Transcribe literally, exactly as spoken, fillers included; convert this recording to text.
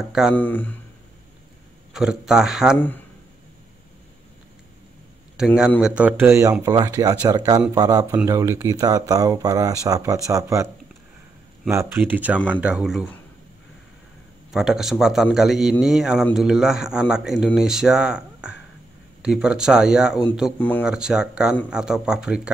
Akan bertahan dengan metode yang telah diajarkan para pendahulu kita atau para sahabat-sahabat Nabi di zaman dahulu. Pada kesempatan kali ini, alhamdulillah anak Indonesia dipercaya untuk mengerjakan atau pabrikan.